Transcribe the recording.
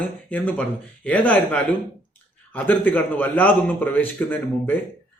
എന്ന് പറഞ്ഞു. ഏതായിരുന്നാലും അതിർത്തി കടന്ന് വല്ലാതൊന്നും പ്രവേശിക്കുന്നതിന് മുമ്പേ